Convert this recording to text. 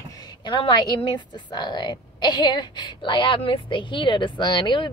And I'm like, it missed the sun. And like, I missed the heat of the sun. It would